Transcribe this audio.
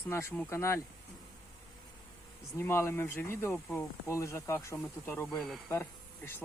На нашому каналі. Знімали ми вже відео по лежаках, що ми тут робили. Тепер прийшла.